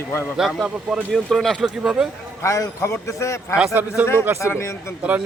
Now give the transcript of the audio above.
যাক, তারপর পরে নিয়ন্ত্রণে আসলো কিভাবে? ফায়ার খবর দিছে, ফায়ার সার্ভিসের লোক আসছিল, তারা।